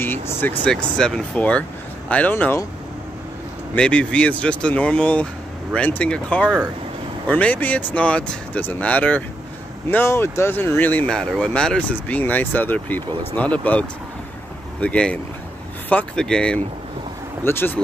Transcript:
V6674. I don't know. Maybe V is just a normal renting a car. Or maybe it's not. Does it matter? No, it doesn't really matter. What matters is being nice to other people. It's not about the game. Fuck the game. Let's just